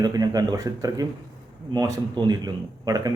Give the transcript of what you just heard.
ഇതൊക്കെ ഞാൻ കണ്ടു. പക്ഷേ ഇത്രയ്ക്കും മോശം തോന്നിയിട്ടില്ലൊന്നും. വടക്കൻ.